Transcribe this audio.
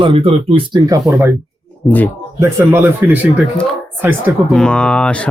ভিতরে টুইস্টিং কাপড় ভাই। জি। দেখছেন মালের ফিনিশিংটা কি, সাইজটা কত।